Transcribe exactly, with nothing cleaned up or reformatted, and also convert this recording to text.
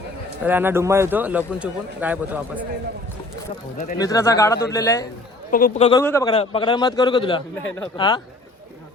तर यांना डुंबा येतो, लपून छुपून गायब होतो वापस. मित्राचा गाडा तुटलेला आहे. पकड पकड करू का? पकडा पकडायला मदत करू का तुला? हा.